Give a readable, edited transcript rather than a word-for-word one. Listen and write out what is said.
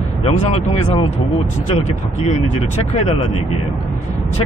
영상을 통해서 한번 보고 진짜 그렇게 바뀌고 있는지를 체크해 달라는 얘기예요.